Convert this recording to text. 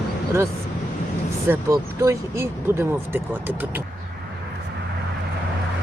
Раз все по той і будемо втикати потім.